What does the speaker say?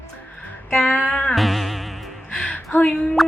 แก เฮ้ย